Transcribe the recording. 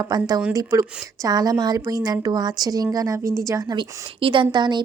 అంత ఉంది ఇప్పుడు, చాలా మారిపోయిందంటూ ఆశ్చర్యంగా నవ్వింది జాహ్నవి. ఇదంతా నీ